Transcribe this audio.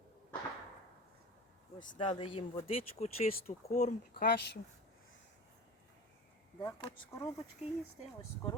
Ось дали їм водичку чисту, корм, кашу. Да, хоч з коробочки їсти, ось.